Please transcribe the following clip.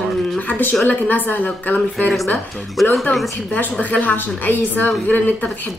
محدش يقولك انها سهلة والكلام الفارغ ده، ولو انت ما بتحبهاش وداخلها عشان اي سبب غير ان انت بتحبها.